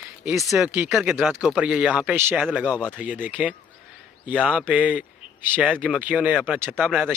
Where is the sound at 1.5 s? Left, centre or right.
Right.